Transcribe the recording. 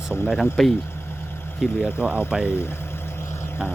ส่งได้ทั้งปี ที่เหลือก็เอาไป